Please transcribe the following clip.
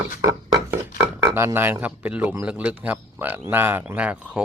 ด้านในนะครับเป็นหลุมลึกๆครับหน้าครก